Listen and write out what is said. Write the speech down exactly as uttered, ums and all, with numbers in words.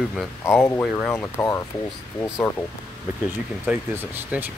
Movement all the way around the car, full, full circle, because you can take this extension.